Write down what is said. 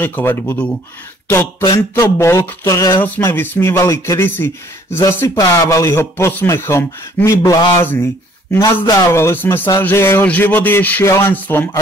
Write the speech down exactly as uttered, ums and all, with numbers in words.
Budú. To tento bol, ktorého sme vysmívali kedysi, zasypávali ho posmechom, my blázni. Nazdávali sme sa, že jeho život je šialenstvom a